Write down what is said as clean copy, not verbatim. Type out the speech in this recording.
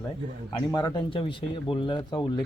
आहे आणि मराठ्यांच्या विषयी बोलल्याचा उल्लेख.